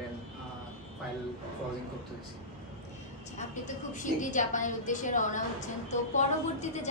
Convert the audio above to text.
File closing করতে হয়েছে। আচ্ছা, আপনি তো খুব শীঘ্রই জাপানের উদ্দেশ্যে রওনা হচ্ছেন, তো পরবর্তীতে।